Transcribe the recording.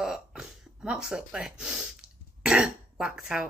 I'm absolutely whacked out.